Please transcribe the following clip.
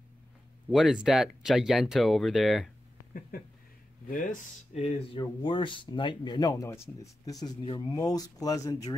What is that giganto over there? This is your worst nightmare. No, this is your most pleasant dream.